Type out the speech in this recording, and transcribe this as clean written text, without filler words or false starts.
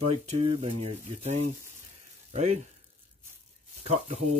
Bike tube and your thing, right? Cut the hole.